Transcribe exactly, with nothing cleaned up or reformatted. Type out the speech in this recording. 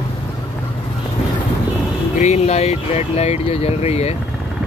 Green light red light जो जल रही है।